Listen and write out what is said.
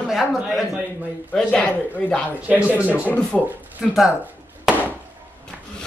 Hal mar ku celi. May, may. Way dhacday, way dhacday. Sheeg, sheeg, sheeg, Ku dhufo tintaada.